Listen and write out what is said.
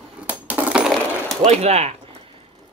Like that.